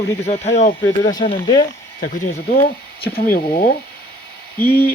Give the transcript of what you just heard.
우리께서 타이어 업그레이드를 하셨는데, 자, 그 중에서도 제품이 요거 이.